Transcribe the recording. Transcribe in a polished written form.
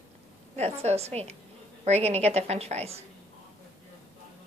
That's so sweet. Where are you going to get the french fries?